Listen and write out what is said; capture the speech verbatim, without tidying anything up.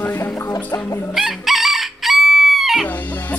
Here comes the music.